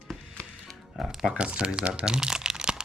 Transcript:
A, paka z Charizardem.